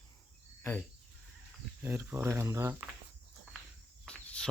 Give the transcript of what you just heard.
এই এরপরে আমরা।